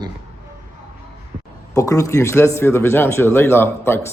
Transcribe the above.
Po krótkim śledztwie dowiedziałem się, Leila tak.